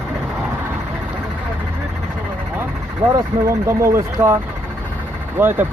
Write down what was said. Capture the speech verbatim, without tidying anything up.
Зараз ми вам дамо листка. Давайте.